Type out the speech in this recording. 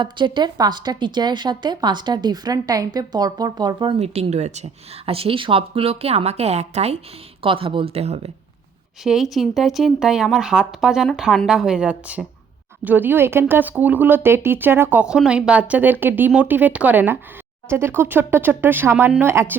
সাবজেক্টের 5টা টিচারের সাথে 5টা ডিফারেন্ট টাইমে পরপর পরপর মিটিং রয়েছে, আর সেই সবগুলোকে আমাকে একাই কথা বলতে হবে। সেই চিন্তায় চিন্তায় আমার হাত পা যেন ঠান্ডা হয়ে যাচ্ছে। যদিও এখানকার স্কুলগুলোতে টিচাররা কখনোই বাচ্চাদেরকে ডিমোটিভেট করে না, বাচ্চাদের খুব ছোট্ট ছোট্ট সামান্য।